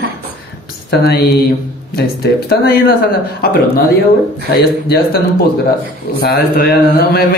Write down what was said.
Pues están ahí, en la sala. Ah, pero Nadia, güey, o sea, ya está en un posgrado. O sea, estudiando, ¿no? Me